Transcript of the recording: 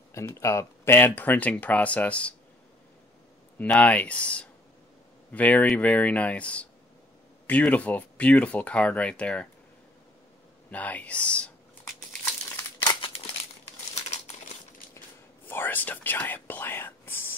And a bad printing process. Nice. Very, very nice. Beautiful, beautiful card right there. Nice. Forest of Giant Plants.